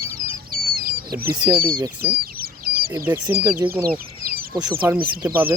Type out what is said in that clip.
এটা বিসিআরডি ভ্যাকসিন। এই ভ্যাকসিনটা যে কোনো পশু ফার্মেসিতে পাবেন।